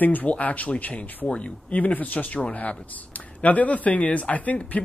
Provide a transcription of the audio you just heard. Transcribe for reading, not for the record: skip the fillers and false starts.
Things will actually change for you, even if it's just your own habits. Now, the other thing is, I think people